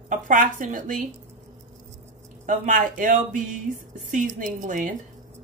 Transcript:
Approximately of my LB's seasoning blend.